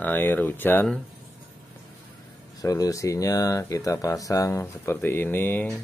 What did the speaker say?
Air hujan. Solusinya kita pasang seperti ini.